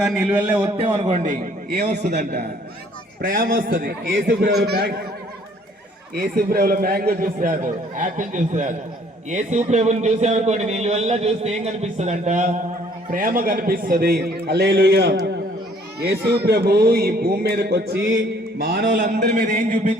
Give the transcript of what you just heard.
నిలువెల్లా వత్తేమనుకోండి, ఏమొస్తుందంట? ప్రేమ వస్తుంది. యేసు ప్రభులో మ్యాంగో జ్యూస్ రాదు, యాపిల్ జ్యూస్ రాదు. యేసు ప్రభుని చూసామనుకోండి, నిలువెల్లా చూస్తే ఏం కనిపిస్తుంది అంట? ప్రేమ కనిపిస్తుంది. హల్లెలూయా. యేసు ప్రభు ఈ భూమి మీదకి వచ్చి మానవులందరి మీద ఏం చూపించాడు?